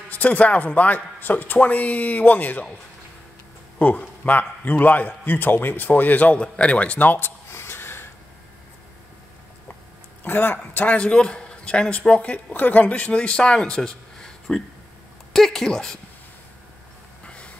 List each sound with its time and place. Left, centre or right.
0.1 s a man's voice: left
3.8 s a man's voice: left
7.5 s snort: left
10.2 s speech: left
10.9 s a man's voice: left